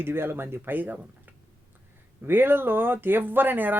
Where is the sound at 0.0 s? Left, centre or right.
Right.